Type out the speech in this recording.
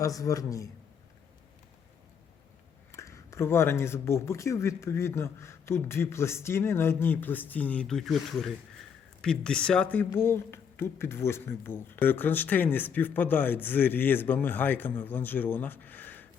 А зварні. Проварені з обох боків, відповідно, тут дві пластини. На одній пластині йдуть отвори під 10 болт, тут під 8 болт. Кронштейни співпадають з різьбами, гайками в лонжеронах.